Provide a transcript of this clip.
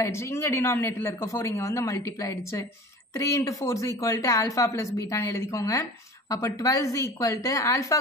ஆயிடுச்சு. இங்கே டினாமினேட்டரில் இருக்க ஃபோர் இங்கே வந்து மல்டிப்ளை ஆயிடுச்சு. 3 into 4 equal to alpha plus பீட்டான்னு எழுதிக்கோங்க. அப்போ 12 equal to alpha.